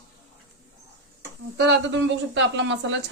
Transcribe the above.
तर आता तुम्ही बघू शकता आपला मसाला.